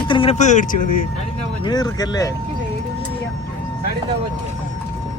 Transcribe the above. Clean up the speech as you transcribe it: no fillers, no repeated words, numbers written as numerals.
ഇങ്ങനെ പേടിച്ചത്, ഇങ്ങനെ ഇറുക്കല്ലേ?